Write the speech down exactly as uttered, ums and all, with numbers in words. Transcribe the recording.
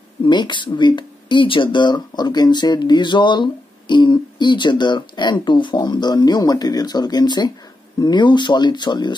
mix with each other, or you can say dissolve in each other, and to form the new materials, or you can say new solid solution.